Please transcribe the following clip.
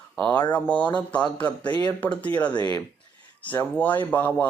ஆழமான தாக்கத்தை ஏற்படுத்துகிறது. செவ்வாய் பகவான்.